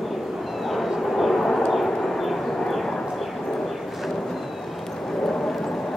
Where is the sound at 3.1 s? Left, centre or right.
Centre.